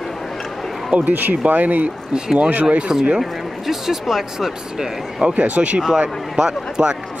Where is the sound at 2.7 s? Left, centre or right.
Right.